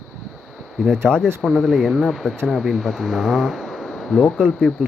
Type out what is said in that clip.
இதை சார்ஜஸ் பண்ணதில் என்ன பிரச்சனை அப்படின்னு பார்த்தீங்கன்னா, லோக்கல் பீப்புள்ஸ்.